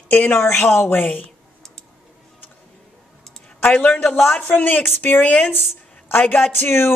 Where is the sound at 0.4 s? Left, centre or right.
Left.